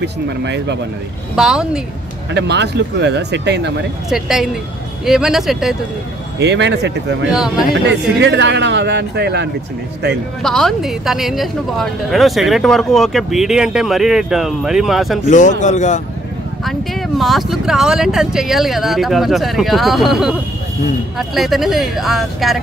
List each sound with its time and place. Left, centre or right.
0.0 s speech: right
1.3 s speech: centre
2.3 s speech: right
4.1 s speech: centre
6.4 s speech: right
7.2 s speech: centre
8.2 s speech: right
10.4 s speech: centre
15.2 s a man's voice: left
17.2 s speech: centre